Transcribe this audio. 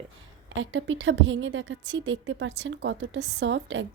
একটা পিঠা ভেঙে দেখাচ্ছি, দেখতে পাচ্ছেন কতটা সফট।